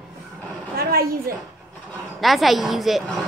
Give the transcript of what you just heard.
How do I use it? That's how you use it.